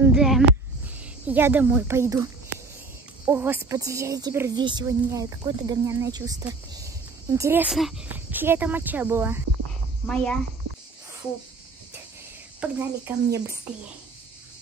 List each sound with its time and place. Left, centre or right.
0.0 s snake: centre
1.2 s speech: centre
3.3 s speech: centre
12.5 s speech: centre